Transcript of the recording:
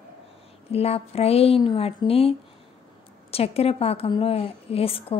ఇలా ఫ్రై అయిన వాటిని చక్కెర పాకంలో వేసుకో.